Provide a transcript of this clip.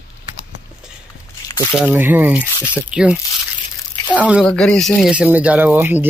पता नहीं ऐसा क्यों। हम लोग का गाड़ी से ये सब में जा रहा वो।